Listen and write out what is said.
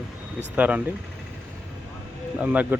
ఇస్తారండి. దాని తగ్గట్టు.